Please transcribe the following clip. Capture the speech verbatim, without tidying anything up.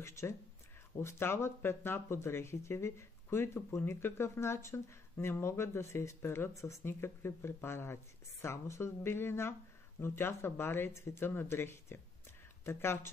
Остават петна по дрехите ви, които по никакъв начин не могат да се изперат с никакви препарати, само с белина, но тя събаря и цвета на дрехите. Така че